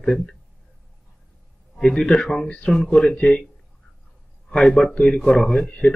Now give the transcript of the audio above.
এই দুইটা সংমিশ্রণ করে যে ফাইবার তৈরি করা হয় সেটা।